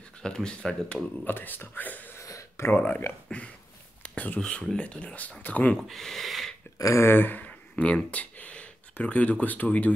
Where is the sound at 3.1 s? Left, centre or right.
Left.